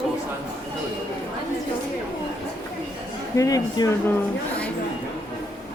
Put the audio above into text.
Nereye gidiyoruz?